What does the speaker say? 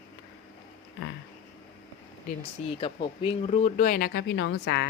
เด่น4กับ6วิ่งรูดด้วยนะคะพี่น้องจ๋า